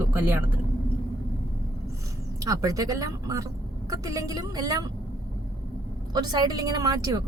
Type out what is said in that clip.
കല്യാണത്തിന്. അപ്പോഴത്തേക്കെല്ലാം മറക്കത്തില്ലെങ്കിലും എല്ലാം ഒരു സൈഡിൽ ഇങ്ങനെ മാറ്റി വെക്കും.